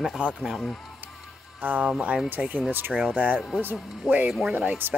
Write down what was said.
I'm at Hawk Mountain. I'm taking this trail that was way more than I expected.